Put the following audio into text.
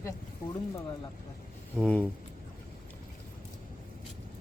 फोडून बघायला लागतं. हम्म.